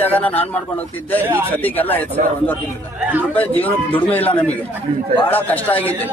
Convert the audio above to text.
ಜಾಗನ ನಾನ್ ಮಾಡ್ಕೊಂಡು ಹೋಗ್ತಿದ್ದೆ. ಈಗ ಸದ್ಯಕ್ಕೆಲ್ಲ ಎತ್ಸಿದ್ದಾರೆ. 1.5 ತಿಂಗಳಿಂದ 1 ರೂಪಾಯಿ ಜೀವನ ದುಡಿಮೆ ಇಲ್ಲ ನಮಗೆ. ಬಹಳ ಕಷ್ಟ ಆಗಿದೆ.